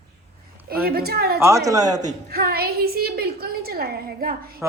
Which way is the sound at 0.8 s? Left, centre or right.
Right.